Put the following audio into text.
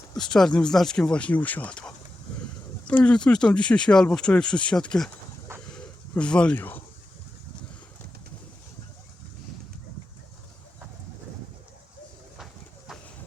Z czarnym znaczkiem właśnie usiadła. Także coś tam dzisiaj się albo wczoraj przez siatkę wwaliło.